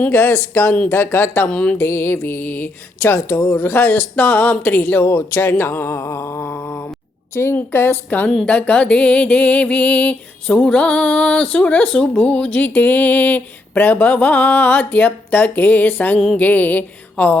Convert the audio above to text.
सिंहस्कन्दगतं देवी चतुर्हस्तां त्रिलोचनां। சிங்கஸ்கந்தகதே தேவி சுராசுரசுபூஜிதே பிரபவாத்யப்தகே சங்கே.